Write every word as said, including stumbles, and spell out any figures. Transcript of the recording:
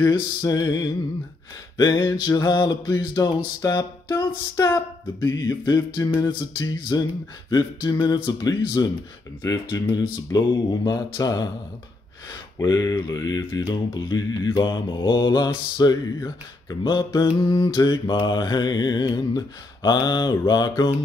Kissing. Then she'll holler, please don't stop, don't stop. There'll be a fifty minutes of teasing, fifty minutes of pleasing, and fifty minutes of blow my top. Well, if you don't believe I'm all I say, come up and take my hand. I rock 'em.